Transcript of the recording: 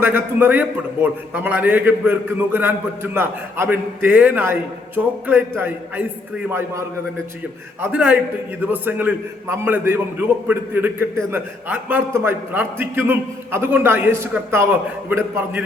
അകത്ത് നിറയപ്പെടുമ്പോൾ നമ്മൾ അനേകം പേർക്ക് നുകരാൻ പറ്റുന്ന അവൻ തേനായി, ചോക്ലേറ്റായി, ഐസ്ക്രീമായി മാറുക തന്നെ ചെയ്യും. അതിനായിട്ട് ഈ ദിവസങ്ങളിൽ നമ്മളെ ദൈവം രൂപപ്പെടുത്തി എടുക്കട്ടെ എന്ന് ആത്മാർത്ഥമായി പ്രാർത്ഥിക്കുന്നു. അതുകൊണ്ടാണ് യേശു കർത്താവ് ഇവിടെ പറഞ്ഞിരിക്കുന്നത്.